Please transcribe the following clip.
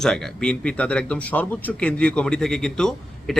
জায়গায় বিএনপি তাদের একদম সর্বোচ্চ কেন্দ্রীয় কমিটি থেকে কিন্তু এটা।